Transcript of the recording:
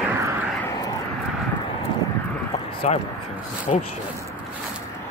No fucking sidewalks here. This is bullshit.